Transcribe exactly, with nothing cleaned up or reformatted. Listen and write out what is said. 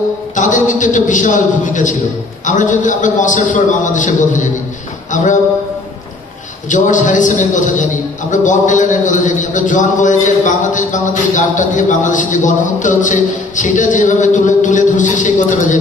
তাদের কিন্তু একটা বিশাল ভূমিকা ছিল। আমরা যদি আমরা কনসার্ট ফর বাংলাদেশের কথা জানি, আমরা জর্জ হ্যারিসনের কথা জানি, আমরা বব ডিলানের কথা জানি, আমরা জন বয়েজের বাংলাদেশ বাংলাদেশ গানটা দিয়ে বাংলাদেশে যে গণহত্যা হচ্ছে সেটা যেভাবে তুলে তুলে ধরছে সেই কথাটা জানি।